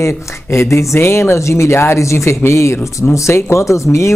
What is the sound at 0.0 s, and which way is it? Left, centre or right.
Speech, left.